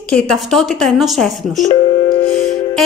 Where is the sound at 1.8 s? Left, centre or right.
Left.